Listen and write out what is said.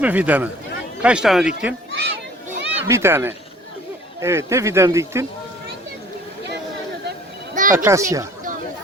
Mi fidanı? Kaç tane diktin? Bir tane. Evet, ne fidan diktin? Akasya.